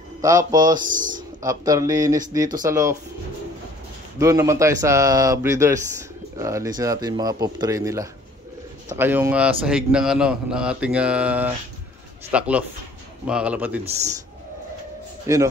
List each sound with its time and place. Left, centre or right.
0.2 s speech: centre
0.7 s speech: right
1.4 s speech: centre
4.2 s a man's voice: centre
15.3 s speech: centre